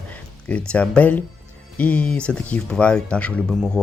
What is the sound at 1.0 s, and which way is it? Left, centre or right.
Speech, left.